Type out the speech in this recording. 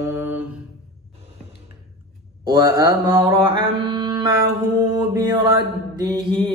Wa amara ammahu biraddihi.